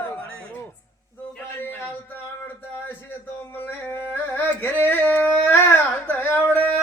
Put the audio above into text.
દુબાઈ હાલતા આવડતા હશે તો મને ઘરે હાલતા આવડે.